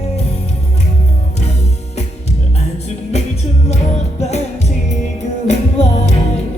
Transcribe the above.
อาจจะมีทะเลาะบางทีก็วุ่นวาย